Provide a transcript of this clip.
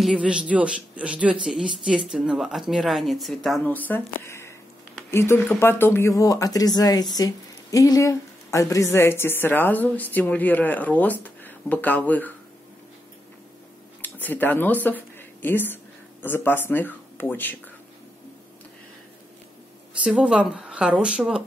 Или вы ждете естественного отмирания цветоноса и только потом его отрезаете, или обрезаете сразу, стимулируя рост боковых цветоносов из запасных почек. Всего вам хорошего,